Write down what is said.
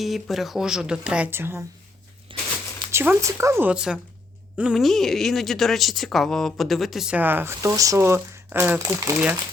І переходжу до третього. Чи вам цікаво це? Ну, мені іноді, до речі, цікаво подивитися, хто що купує.